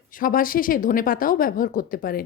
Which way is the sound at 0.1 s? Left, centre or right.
Left.